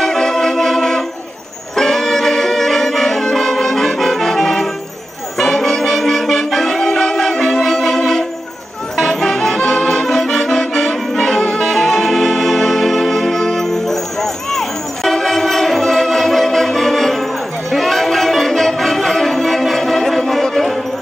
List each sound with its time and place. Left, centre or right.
0.0 s music: centre
1.8 s brass instrument: centre
5.4 s music: centre
10.0 s music: centre
10.3 s accordion: centre
11.1 s saxophone: centre
17.6 s music: centre